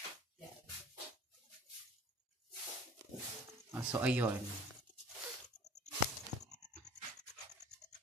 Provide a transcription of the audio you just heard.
So, ayun.